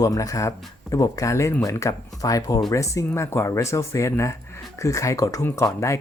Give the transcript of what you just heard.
วมนะครับ ระบบการเล่นเหมือนกับ Fire Pro Wrestling มากกว่า WrestleFest นะ คือใครกดทุ่มก่อนได้